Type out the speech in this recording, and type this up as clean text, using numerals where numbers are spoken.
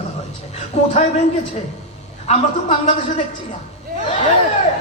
হয়েছে। কোথায় ভেঙেছে? আমরা তো বাংলাদেশে দেখছি না।